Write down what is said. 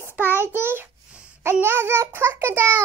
Spidey, another crocodile.